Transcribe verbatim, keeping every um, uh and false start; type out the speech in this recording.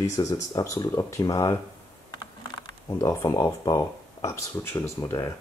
Schließe sitzt absolut optimal und auch vom Aufbau absolut schönes Modell.